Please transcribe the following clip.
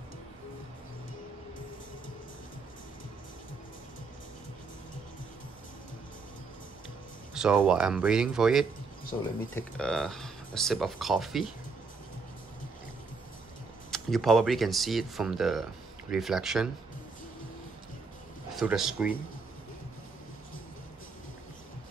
So while I'm waiting for it, so let me take a sip of coffee. You probably can see it from the reflection through the screen.